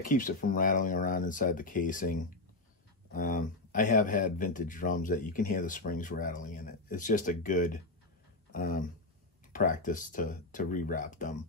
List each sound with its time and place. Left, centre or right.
0.0 s speech: left